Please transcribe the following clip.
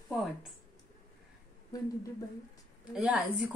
What? When did you buy it? Yeah, ziko.